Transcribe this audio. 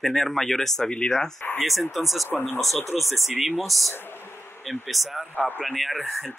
Tener mayor estabilidad. Y es entonces cuando nosotros decidimos empezar a planear el